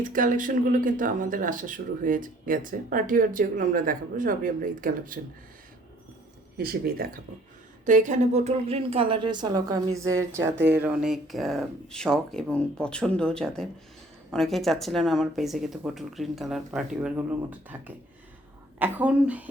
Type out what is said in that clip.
ঈদ কালেকশনগুলো কিন্তু আমাদের আসা শুরু হয়ে গেছে। পার্টি ওয়্যার যেগুলো আমরা দেখাবো সবই আমরা ঈদ কালেকশন হিসেবেই দেখাবো। তো এখানে বোটল গ্রিন কালারের সালোয়ার কামিজের যাদের অনেক শখ এবং পছন্দ, যাদের অনেকেই চাচ্ছিলেন আমার পেজে কিন্তু bottle green colour party ওয়্যারগুলোর মধ্যে থাকে। এখন।